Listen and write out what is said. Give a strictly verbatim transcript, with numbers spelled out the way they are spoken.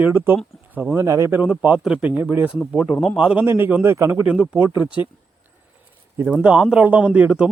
எடுத்தோம். அது வந்து நிறைய பேர் வந்து பார்த்துருப்பீங்க, வீடியோஸ் வந்து போட்டிருந்தோம். அது வந்து இன்றைக்கி வந்து கண்ணுக்குட்டி வந்து போட்டுருச்சு. இது வந்து ஆந்திராவில் தான் வந்து எடுத்தோம்.